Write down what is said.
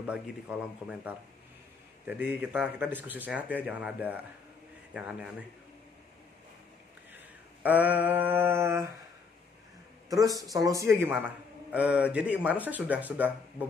Berbagi di kolom komentar. Jadi kita diskusi sehat ya, jangan ada yang aneh-aneh. Terus solusinya gimana? Jadi kemarin saya sudah.